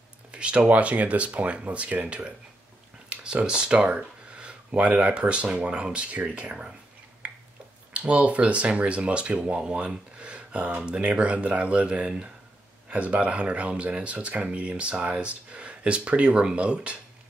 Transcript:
If you're still watching at this point, let's get into it. So to start, why did I personally want a home security camera? Well, for the same reason most people want one. The neighborhood that I live in has about 100 homes in it, so it's kind of medium-sized. It's pretty remote.